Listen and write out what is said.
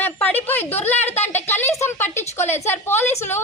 పడిపోయి దొర్లాడుతా అంటే కనీసం పట్టించుకోలేదు సార్ పోలీసులు.